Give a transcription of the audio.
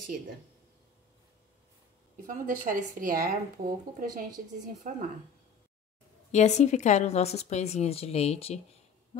E vamos deixar esfriar um pouco pra gente desenformar. E assim ficaram os nossos pãezinhos de leite.